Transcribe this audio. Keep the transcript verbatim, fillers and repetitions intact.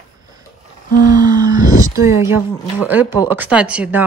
А, что я, я в Apple. А, кстати, да,